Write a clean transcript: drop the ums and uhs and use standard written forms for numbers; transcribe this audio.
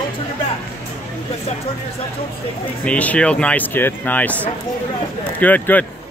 Knee shield, nice kid, nice. Good, good.